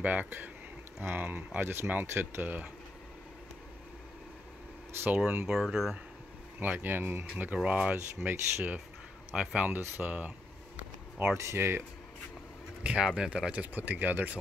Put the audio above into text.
Back. I just mounted the solar inverter like in the garage, makeshift. I found this RTA cabinet that I just put together, so.